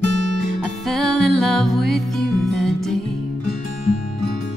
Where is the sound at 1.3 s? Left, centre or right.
Centre.